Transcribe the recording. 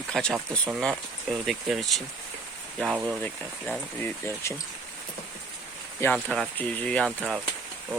Birkaç hafta sonra ördekler için, yavru ördekler falan, büyükler için. Yan taraf civciv, yan taraf.